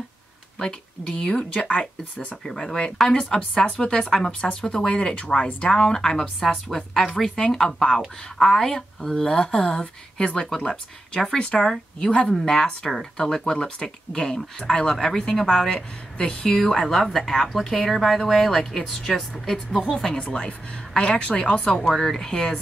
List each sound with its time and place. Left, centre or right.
0.6 s speech: left
2.4 s a woman's voice: centre
4.6 s speech: left
5.3 s a woman's voice: centre
5.7 s a woman's voice: centre
12.3 s a woman's voice: centre
20.3 s speech: left
21.9 s a woman's voice: centre